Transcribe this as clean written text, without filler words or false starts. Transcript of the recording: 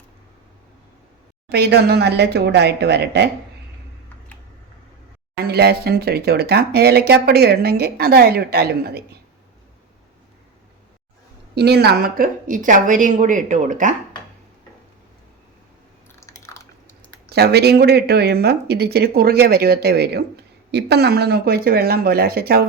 അപ്പോൾ ഇതൊന്ന് നല്ല ചൂടായിട്ട് വരട്ടെ. വാനില എസൻസ് ഒഴിച്ച് കൊടുക്കാം. ഏലക്കാപ്പൊടി ഉണ്ടെങ്കിൽ അതായാലും ഇട്ടാലും മതി. ഇനി നമുക്ക് ഈ ചവ്വരിയും കൂടി ഇട്ട് കൊടുക്കാം. ചവ്വരിയും കൂടി ഇട്ട് കഴിയുമ്പം ഇത് ഇച്ചിരി കുറുകെ പരുവത്തെ വരും. ഇപ്പം നമ്മൾ നോക്കുക വെച്ച് വെള്ളം പോലെ, പക്ഷെ.